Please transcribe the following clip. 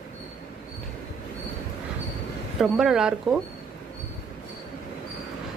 ரொம்ப நல்லாயிருக்கும்.